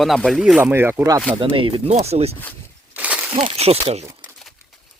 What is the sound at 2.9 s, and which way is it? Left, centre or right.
Breaking, right.